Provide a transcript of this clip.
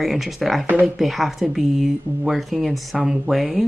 Interested. I feel like they have to be working in some way.